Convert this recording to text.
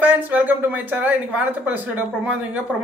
Friends, welcome to my channel. இன்னைக்கு வானத்தை பழசோட promo.